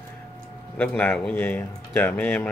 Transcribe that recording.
Lúc nào cũng vậy, chờ mấy em.